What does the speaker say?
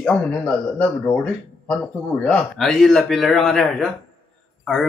Ang nung na na bro di, hanok tu ya. Aji la pilarang ada ja. Ar.